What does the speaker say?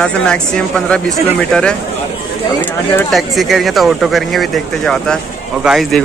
यहाँ से maximum 15-20 kilometre है। अभी यहाँ से अगर टैक्सी करेंगे तो ऑटो करेंगे, अभी देखते क्या होता है। और गाइस देखो।